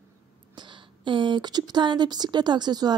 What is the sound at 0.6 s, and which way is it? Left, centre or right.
A woman's voice, centre.